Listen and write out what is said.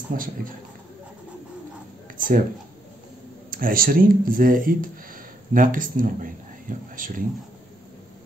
12 y كتساوي 20 زائد ناقص 42، هي 20.